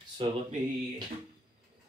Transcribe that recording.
So let me.